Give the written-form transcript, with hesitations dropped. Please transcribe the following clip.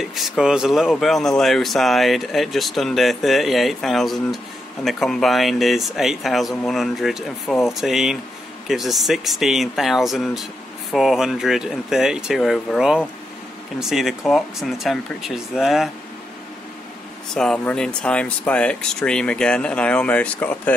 It scores a little bit on the low side at just under 38,000, and the combined is 8,114, gives us 16,432 overall. You can see the clocks and the temperatures there. So I'm running TimeSpy Extreme again, and I almost got a